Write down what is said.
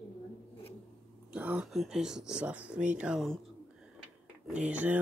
The house consists of three dwellings. The